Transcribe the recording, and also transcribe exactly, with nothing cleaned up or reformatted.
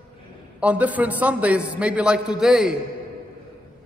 On different Sundays, maybe like today.